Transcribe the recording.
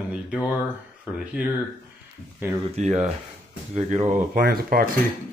And the door for the heater, painted with the good old appliance epoxy.